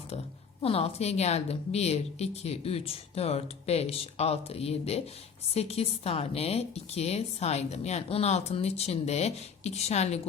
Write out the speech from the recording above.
16'ya geldim. 1, 2, 3, 4, 5, 6, 7, 8 tane 2 saydım. Yani 16'nın içinde ikişerli.